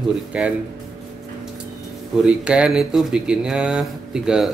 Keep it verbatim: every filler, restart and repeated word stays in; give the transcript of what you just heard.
Hurricane. Hurricane itu bikinnya tiga.